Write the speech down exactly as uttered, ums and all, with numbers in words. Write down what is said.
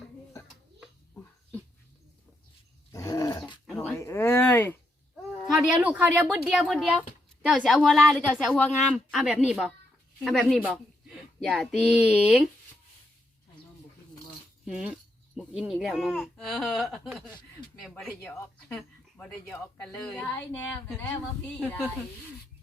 เอาลูก เอ้ย ข้าวเดียวลูกข้าวเดียวบึดเดียวบึดเดียว เจ้าเสียหัวลายหรือเจ้าเสียหัวงามเอาแบบนี้บ่เอาแบบนี้บ่ อย่าติง หืมบุกินอีกแล้วนม เออ แม่บ่ได้หยอก บ่ได้หยอกกันเลย ได้แนวแนวมาพี่ได้